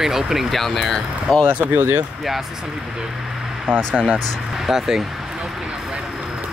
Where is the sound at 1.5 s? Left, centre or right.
Right.